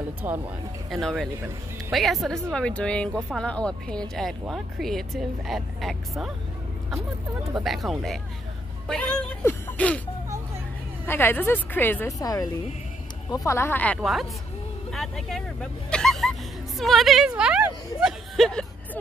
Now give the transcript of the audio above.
The third one, and not really, but yeah, so this is what we're doing. Go follow our page at what? Creative at AXA. I'm going to go back on that. But hi guys, this is Crazy Saralee. Go follow her at what? I can't remember. Smoothies what?